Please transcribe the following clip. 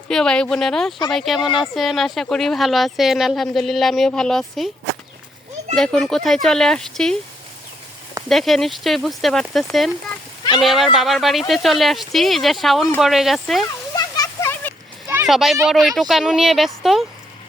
প্রিয় ভাই বোনেরা, সবাই কেমন আছেন? আশা করি ভালো আছেন। আলহামদুলিল্লাহ, আমিও ভালো আছি। দেখুন কোথায় চলে আসছি, দেখে নিশ্চয়ই বুঝতে পারতেছেন। আমি আমার বাবার বাড়িতে চলে আসছি। এই যে শাওন বড় গেছে, সবাই বড় ওই টোকানো নিয়ে ব্যস্ত।